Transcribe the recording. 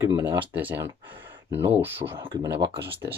10 asteeseen on noussut, 10 pakkasasteeseen.